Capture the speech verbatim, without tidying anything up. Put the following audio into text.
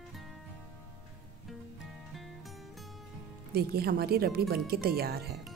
देखिए हमारी रबड़ी बनके तैयार है।